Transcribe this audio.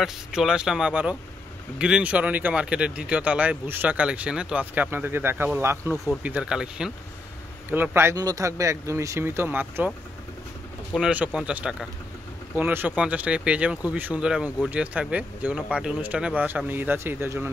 চলে আসলাম আবারও গ্রিন স্মরণিকা মার্কেটের দ্বিতীয় তলায় বুশরা কালেকশনে। তো আজকে আপনাদেরকে দেখাবো লাখনৌ 4 পিসের কালেকশন। এগুলোর প্রাইস মূল্য থাকবে একদমই সীমিত, মাত্র 1550 টাকা। 1550 টাকায় পেয়ে যাবেন, খুবই সুন্দর এবং গর্জিয়াস থাকবে। যে কোনো পার্টি অনুষ্ঠানে বা সামনে ঈদ আছে, ঈদের জন্য।